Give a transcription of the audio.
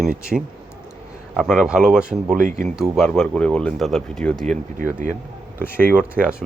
নিচ্ছি। আপনারা ভালোবাসেন বলেই কিন্তু বারবার করে বললেন দাদা ভিডিও দিয়েন, ভিডিও দিয়েন। তো সেই অর্থে আসলে।